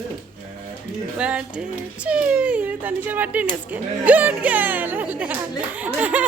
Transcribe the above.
Birthday to you. তানিশার birthday আজকে। Good girl.